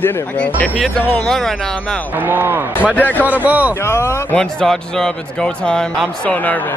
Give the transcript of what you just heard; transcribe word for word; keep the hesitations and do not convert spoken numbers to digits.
Did it, bro. If he hits a home run right now, I'm out. Come on. My dad caught a ball. Yup. Once Dodgers are up, it's go time. I'm so nervous.